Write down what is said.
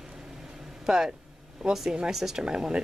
But we'll see. My sister might want to